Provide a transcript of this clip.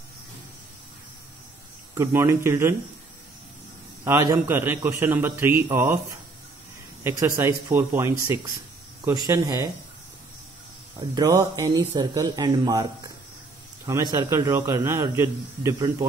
Good morning children. आज हम कर रहे हैं question number 3 of exercise 4.6। Question है draw any circle and mark. हमें सर्कल ड्रॉ करना है और जो डिफरेंट।